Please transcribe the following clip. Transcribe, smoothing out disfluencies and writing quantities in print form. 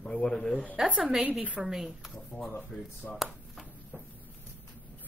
Know what it is? That's a maybe for me. Before the food sucked.